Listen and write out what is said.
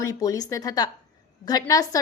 પોલીસને થતા ઘટના સ્થળે.